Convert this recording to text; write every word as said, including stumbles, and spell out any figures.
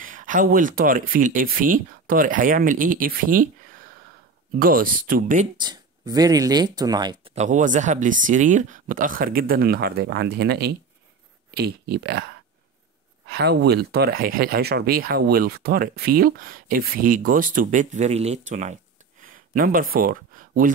How will طارق feel if he، طارق هيعمل إيه if he goes to bed very late tonight؟ لو هو ذهب للسرير متأخر جدا النهارده. يبقى عندي هنا إيه؟ إيه؟ يبقى how will طارق هيشعر بايه؟ How will طارق feel if he goes to bed very late tonight؟ Number four. Will.